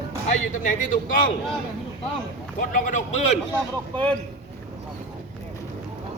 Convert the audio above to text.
ให้อยู่ตำแหน่งที่ถูกต้อง ทดลองกระดกปืน ทดลองกระดกปืน